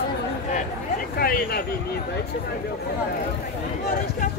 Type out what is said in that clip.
É, fica aí na avenida, aí você vai ver o que.